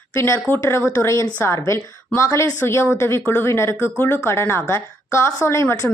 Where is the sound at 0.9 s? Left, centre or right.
Left.